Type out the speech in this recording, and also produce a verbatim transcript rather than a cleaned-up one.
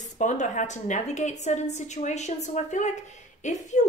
Respond or how to navigate certain situations. So I feel like if you